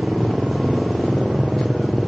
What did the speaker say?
(no speech)